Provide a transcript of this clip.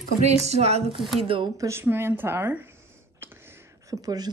Comprei este gelado cookie dough para experimentar. Repor.